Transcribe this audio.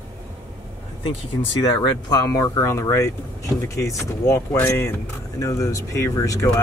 I think you can see that red plow marker on the right, which indicates the walkway, and I know those pavers go